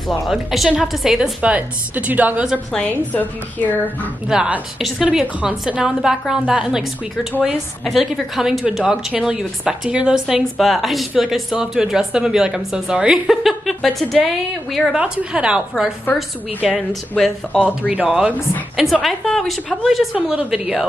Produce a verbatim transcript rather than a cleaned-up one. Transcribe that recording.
Vlog. I shouldn't have to say this, but the two doggos are playing, so if you hear that, it's just gonna be a constant now in the background, that and like squeaker toys. I feel like if you're coming to a dog channel, you expect to hear those things, but I just feel like I still have to address them and be like, I'm so sorry. But today we are about to head out for our first weekend with all three dogs. And so I thought we should probably just film a little video.